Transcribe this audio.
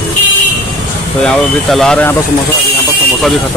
तो यहाँ पर भी तला रहे हैं यहाँ पर समोसा, यहाँ पर समोसा भी खत्म।